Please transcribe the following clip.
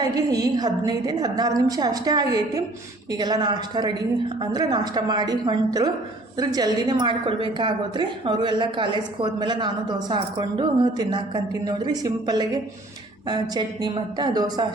ಆಗಿ ಈಗ 15 16 ನಿಮಿಷ ಅಷ್ಟೇ ಆಗೈತಿ. ಈಗೆಲ್ಲ ನಾಷ್ಟ ರೆಡಿ, ಅಂದ್ರೆ ನಾಷ್ಟ ಮಾಡಿ ಹೊಂಟ್ರು. ಅಂದ್ರೆ ಜಲ್ದಿನೇ ಮಾಡಿಕೊಡ್ಬೇಕಾಗೋತ್ರಿ. ಅವರು ಎಲ್ಲ ಕಾಲೇಜ್ಗೆ ಹೋದ್ಮೇಲೆ ನಾನು ದೋಸೆ ಹಾಕ್ಕೊಂಡು ತಿನ್ನಾಕಂತೀನಿ ನೋಡ್ರಿ. ಸಿಂಪಲ್ಲಾಗಿ ಚಟ್ನಿ ಮತ್ತು ದೋಸೆ.